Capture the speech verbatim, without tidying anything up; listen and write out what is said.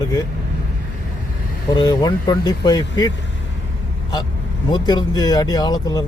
இருக்குது. ஒரு one twenty five feet, நூற்றி இருபத்தஞ்சி அடி ஆழத்துல.